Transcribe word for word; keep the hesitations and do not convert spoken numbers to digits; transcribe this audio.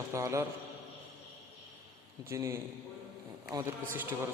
তাআলার, যিনি আমাদেরকে সৃষ্টি করেছেন।